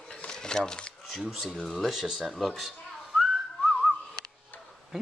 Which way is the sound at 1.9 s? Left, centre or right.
Centre.